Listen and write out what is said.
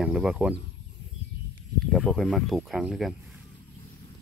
ยงหรือว่าคน ก็บ่ค่อยมักถูกขังคือกัน